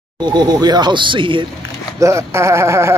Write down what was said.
Oh, y'all see it. The